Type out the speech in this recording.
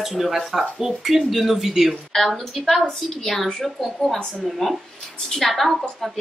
Tu ne rateras aucune de nos vidéos. Alors n'oublie pas aussi qu'il y a un jeu concours en ce moment. Si tu n'as pas encore tenté.